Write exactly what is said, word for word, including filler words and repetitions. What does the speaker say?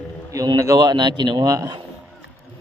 Yung nagawa na kinuha.